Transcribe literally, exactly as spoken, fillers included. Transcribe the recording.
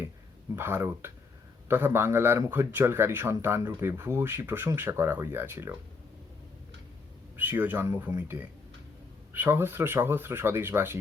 ভারত তথা বাংলার মুখোজ্জ্বলকারী সন্তানরূপে ভূয়সী প্রশংসা করা হইয়াছিল। স্বীয় জন্মভূমিতে সহস্র সহস্র স্বদেশবাসী।